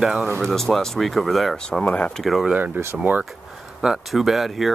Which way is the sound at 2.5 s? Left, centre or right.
Right.